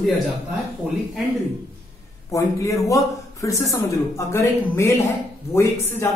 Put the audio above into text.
दिया जाता है polyandry. Point clear हुआ? फिर से समझ लो, अगर एक मेल है वो एक से ज्यादा